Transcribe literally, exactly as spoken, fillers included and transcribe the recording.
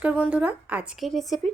নমস্কার বন্ধুরা, আজকের রেসিপি।